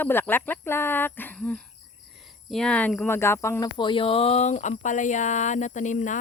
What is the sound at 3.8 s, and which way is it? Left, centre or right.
Speech, left.